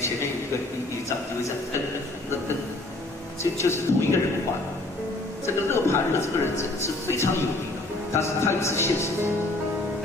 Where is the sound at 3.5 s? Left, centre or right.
Left.